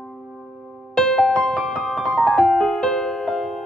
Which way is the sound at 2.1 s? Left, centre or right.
Centre.